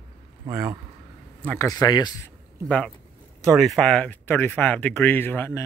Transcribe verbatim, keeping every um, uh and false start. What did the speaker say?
Well, like I say, it's about thirty-five, thirty-five degrees right now.